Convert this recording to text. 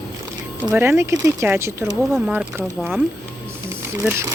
Вареники дитячі, торгова марка «Вам» з вершковим.